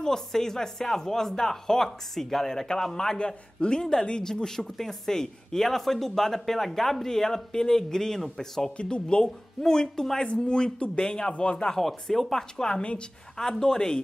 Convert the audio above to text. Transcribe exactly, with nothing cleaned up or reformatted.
Vocês vai ser a voz da Roxy, galera, aquela maga linda ali de Mushoku Tensei. E ela foi dublada pela Gabriela Pellegrino, pessoal, que dublou muito, mas muito bem a voz da Roxy. Eu particularmente adorei.